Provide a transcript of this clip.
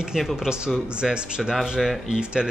Zniknie po prostu ze sprzedaży i wtedy